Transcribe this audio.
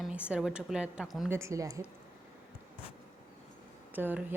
मी सर्व चकुल्या टाकून घेतलेल्या आहेत. तर.